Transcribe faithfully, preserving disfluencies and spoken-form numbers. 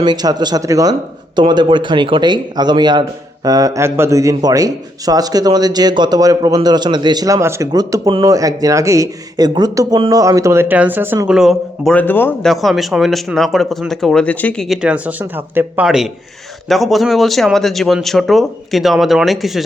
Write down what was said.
মাধ্যমিক ছাত্রছাত্রীগণ, তোমাদের পরীক্ষা নিকটেই, আগামী আর এক বা দুই দিন পরেই। সো আজকে তোমাদের যে গতবারে প্রবন্ধ রচনা দিয়েছিলাম, আজকে গুরুত্বপূর্ণ একদিন আগেই এই গুরুত্বপূর্ণ আমি তোমাদের ট্রান্সলেশনগুলো বলে দেবো। দেখো, আমি সময় নষ্ট না করে প্রথম থেকে বলে দিচ্ছি কী কী ট্রান্সলেশন থাকতে পারে। দেখো, প্রথমে বলছি, আমাদের জীবন ছোট, কিন্তু আমাদের অনেক কিছু।